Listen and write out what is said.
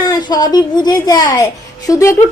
সবই বুঝে যায়, শুধু একটু।